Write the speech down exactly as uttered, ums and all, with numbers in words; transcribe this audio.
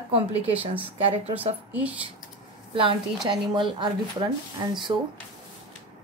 Complications. Characters of each plant, each animal are different, and so.